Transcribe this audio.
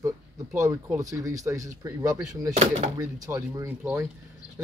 But the plywood quality these days is pretty rubbish unless you're getting really tidy marine ply. And